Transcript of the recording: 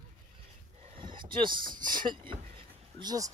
Just